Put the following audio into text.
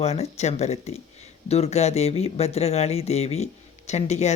ആണ് ചെമ്പരത്തി. ദുർഗാദേവി, ഭദ്രകാളി ദേവി, ചണ്ഡികാ.